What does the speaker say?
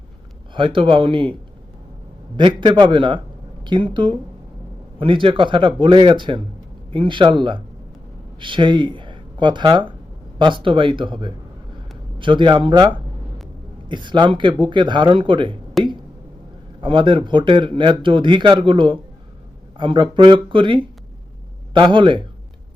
হয়তোবা উনি দেখতে পাবে না, কিন্তু উনি যে কথাটা বলে গেছেন ইনশাল্লাহ সেই কথা বাস্তবায়িত হবে। যদি আমরা ইসলামকে বুকে ধারণ করে আমাদের ভোটের ন্যায্য অধিকারগুলো আমরা প্রয়োগ করি, তাহলে।